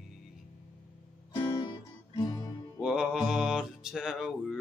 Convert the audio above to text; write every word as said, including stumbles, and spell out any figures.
Water tower.